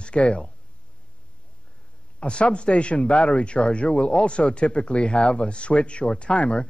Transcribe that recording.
Scale. A substation battery charger will also typically have a switch or timer.